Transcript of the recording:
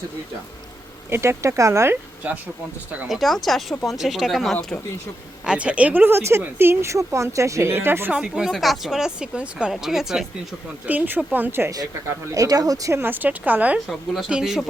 দুইটা। এটা একটা কালার। 450 টাকা মাত্র। এটাও 450 টাকা মাত্র। 300। আচ্ছা, এগুলো হচ্ছে 350-এর। এটা সম্পূর্ণ কাজ করা, সিকোয়েন্স করা, ঠিক আছে? 350। 350। একটা কাঠালি। এটা হচ্ছে মাস্টার্ড কালার। সবগুলোর সাথেই। 300।